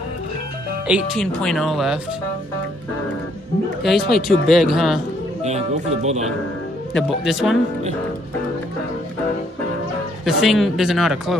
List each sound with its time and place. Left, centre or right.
0.8 s speech: centre
4.1 s speech: centre
5.4 s speech: right
7.0 s speech: centre
10.2 s speech: centre